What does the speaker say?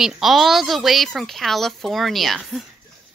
All the way from California.